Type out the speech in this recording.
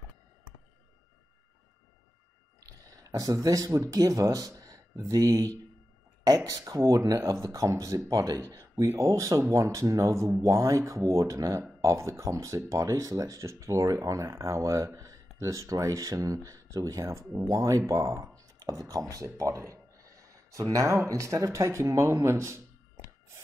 And so this would give us the x coordinate of the composite body. We also want to know the y coordinate of the composite body. So let's just draw it on our illustration. So we have y bar of the composite body. So now, instead of taking moments